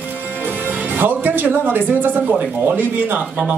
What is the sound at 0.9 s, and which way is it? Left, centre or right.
Speech, right.